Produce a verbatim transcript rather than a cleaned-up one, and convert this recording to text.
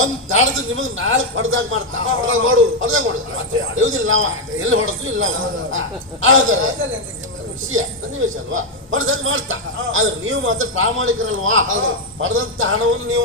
ಒಂದು ತಡೆದು ನಿಮಗೆ ನಾಳೆ ಹೊಡೆದಾಗ ಮಾಡ್ತಾ. ಹೊಡ್ದಾಗ ಮಾಡುದು. ಹೊಡೆದಾಗ ಮಾಡುದು, ಮತ್ತೆ ಹೊಡೆಯುವುದಿಲ್ಲ ಅವ. ಎಲ್ಲಿ ಹೊಡೆದ್ರು ಇಲ್ಲ ಅವ. ಹಾ, ಆದರೆ ವಿಷಯ ಸನ್ನಿವೇಶ ಅಲ್ವಾ, ಹೊಡೆದಾಗ ಮಾಡ್ತಾ. ಆದ್ರೆ ನೀವು ಮಾತ್ರ ಪ್ರಾಮಾಣಿಕರಲ್ವಾ? ಪಡೆದಂತ ಹಣವನ್ನು ನೀವು.